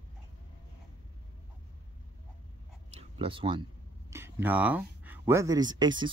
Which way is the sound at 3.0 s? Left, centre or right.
Centre.